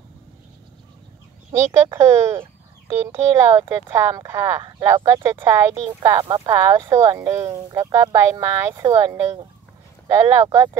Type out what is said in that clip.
นี่ก็คือดินที่เราจะชำค่ะ เราก็จะใช้ดินกาบมะพร้าวส่วนหนึ่ง แล้วก็ใบไม้ส่วนหนึ่ง แล้วเราก็จะ